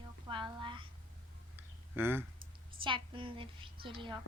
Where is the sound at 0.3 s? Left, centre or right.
Centre.